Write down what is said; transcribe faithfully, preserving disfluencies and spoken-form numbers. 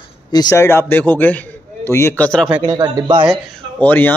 इस साइड आप देखोगे तो ये कचरा फेंकने का डिब्बा है और यहाँ।